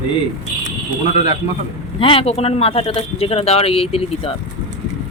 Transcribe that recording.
এই কোকোনাটের এক মাখাবে। হ্যাঁ, কোকোনাট মাথাটা তো যেখানে দেওয়ার এই তেলই দিতে হবে।